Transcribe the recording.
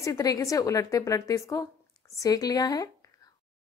इसी तरीके से उलटते पलटते इसको सेक लिया है।